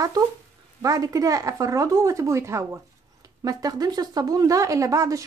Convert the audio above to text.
بعد كده افرده واسيبه يتهوى. ما استخدمش الصابون ده الا بعد.